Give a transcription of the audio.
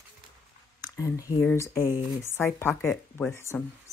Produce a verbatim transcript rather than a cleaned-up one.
And here's a side pocket with some